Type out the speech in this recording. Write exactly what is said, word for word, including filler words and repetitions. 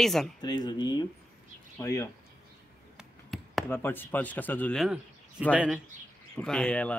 Três anos. Três aninhos. Aí, ó. Vai participar dos Caçadores de Lenda? Se Vai. Der, né? Porque Vai. Ela.